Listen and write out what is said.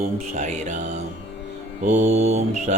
Sairam. Om.